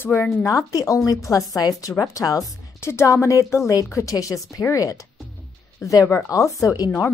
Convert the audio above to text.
Were not the only plus-sized reptiles to dominate the late Cretaceous period. There were also enormous.